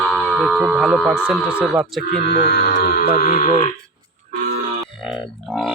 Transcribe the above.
যে খুব ভালো পার্সেন্টেজের বাচ্চা কিনবো বা নিব।